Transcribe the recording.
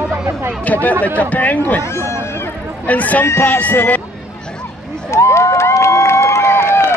A bit like a penguin. In some parts of the world.